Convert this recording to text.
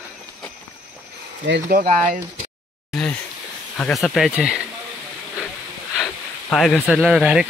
Let's go guys. हा कसा patch आहे, पाय घसरला डायरेक्ट.